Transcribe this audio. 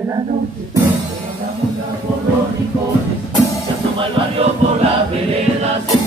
La noche, se asoma por los rincones, se asoma al barrio por las veredas.